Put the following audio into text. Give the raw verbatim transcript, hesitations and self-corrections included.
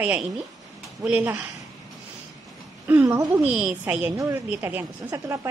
Yang ini, bolehlah menghubungi saya Nur di talian kosong satu lapan.